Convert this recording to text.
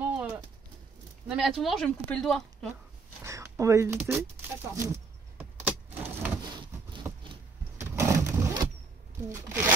Non mais à tout moment, je vais me couper le doigt. Tu vois. On va éviter. Attends.